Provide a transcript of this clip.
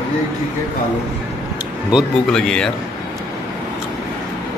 ये ठीक है, खा लो। बहुत भूख लगी है यार।